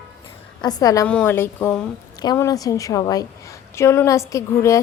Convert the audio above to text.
আসসালামু আলাইকুম, কেমন আছেন সবাই? চলুন আজকে ঘুরে।